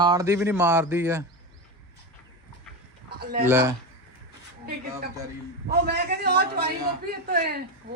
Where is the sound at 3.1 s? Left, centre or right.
Right.